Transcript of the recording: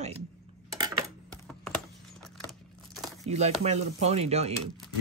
You like My Little Pony, don't you?